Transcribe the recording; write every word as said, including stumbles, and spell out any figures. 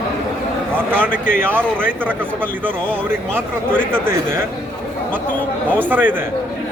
ಆ ಕಾರಣಕ್ಕೆ ಯಾರು ರೈತರ ಕಸಬಲ್ಲಿದ್ದಾರೋ ಅವ್ರಿಗೆ ಮಾತ್ರ ತ್ವರಿತತೆ ಇದೆ ಮತ್ತು ಅವಸರ ಇದೆ.